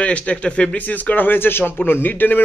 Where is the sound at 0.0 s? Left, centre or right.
Left.